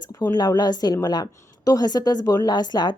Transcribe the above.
Phone लावला असेल मला. तो हसतच बोलला असला.